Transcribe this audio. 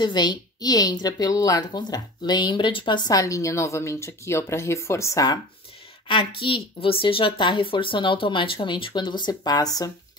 Vem e entra pelo lado contrário. Lembra de passar a linha novamente aqui, ó, pra reforçar. Aqui, você já tá reforçando automaticamente quando você passa.